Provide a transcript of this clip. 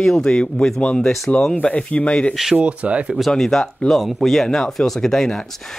Wieldy with one this long, but if you made it shorter, if it was only that long, well, yeah, now it feels like a Dane axe.